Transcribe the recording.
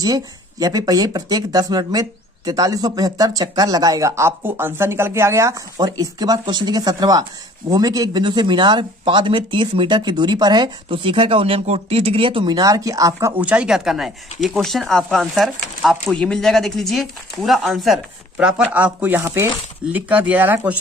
यहाँ पे पहिए प्रत्येक 10 मिनट में 4375 चक्कर लगाएगा। आपको आंसर निकल के आ गया। और इसके बाद क्वेश्चन देखिए 17वां, भूमि के एक बिंदु से मीनार पाद में 30 मीटर की दूरी पर है तो शिखर का उन्नयन कोण 30 डिग्री है, तो मीनार की आपका ऊंचाई ज्ञात करना है। ये क्वेश्चन आपका आंसर आपको ये मिल जाएगा। देख लीजिए पूरा आंसर प्रॉपर आपको यहाँ पे लिख कर दिया जा रहा है। क्वेश्चन।